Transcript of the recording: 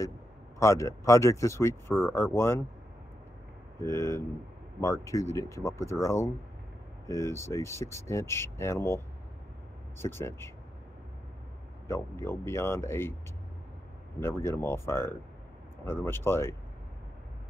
Project this week for Art 1 in Mark 2, they didn't come up with their own, is a 6-inch animal, 6-inch. Don't go beyond 8. Never get them all fired. Don't have that much clay.